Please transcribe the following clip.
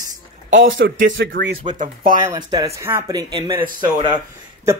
Also disagrees with the violence that is happening in Minnesota. The